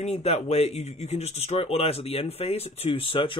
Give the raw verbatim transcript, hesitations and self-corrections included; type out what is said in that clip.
Need that way, you, you can just destroy Odd Eyes at the end phase to search.